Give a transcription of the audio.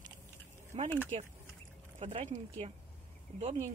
Маленькие, квадратненькие, удобненькие.